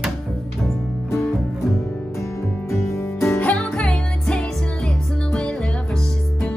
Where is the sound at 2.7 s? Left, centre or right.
Left.